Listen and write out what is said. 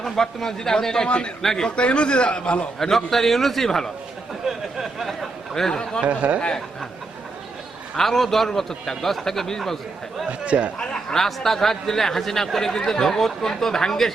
এখন বর্তমান যেটা আছে এটাই ঠিক, নাকি? ডক্টর ইউনূসই ভালো। ডক্টর ইউনূসই ভালো। বুঝেছেন? হ্যাঁ হ্যাঁ। আরো 10 বছর থাক, 10 থেকে 20 বছর থাক। আচ্ছা। রাস্তাঘাট দিলে হাসিনা করে কিন্তু জগৎ পর্যন্ত ভাঙ্গে।